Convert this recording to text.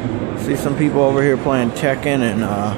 See some people over here playing Tekken and